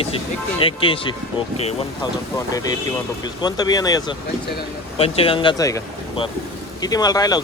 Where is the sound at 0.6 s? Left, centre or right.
Centre.